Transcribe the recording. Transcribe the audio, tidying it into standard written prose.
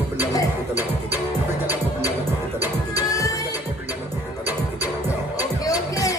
Okay.